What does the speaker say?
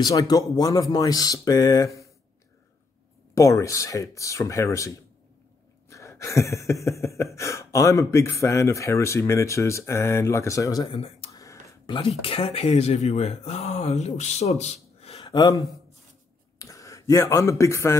Is I got one of my spare Boris heads from Heresy. I'm a big fan of Heresy miniatures, and like I say, I was like, bloody cat hairs everywhere. Oh, little sods. Yeah, I'm a big fan.